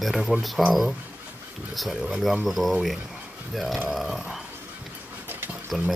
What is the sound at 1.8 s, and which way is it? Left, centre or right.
Speech, centre.